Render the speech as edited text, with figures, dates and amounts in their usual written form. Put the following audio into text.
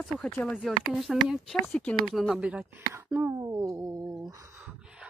Хотела сделать. Конечно, мне часики нужно набирать. Ну,